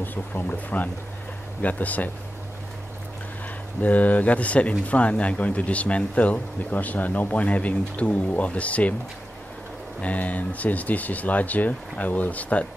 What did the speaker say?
Also from the front gutter set. The gutter set in front I'm going to dismantle because no point having two of the same, and since this is larger, I will start.